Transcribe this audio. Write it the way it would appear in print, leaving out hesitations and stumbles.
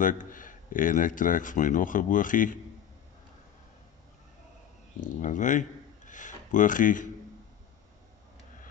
En ek trek vir my nog 'n bogie. Daar is hy. Bogie.